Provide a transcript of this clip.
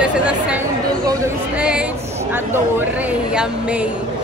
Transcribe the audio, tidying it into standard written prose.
Esse é do Golden State. Adorei, amei.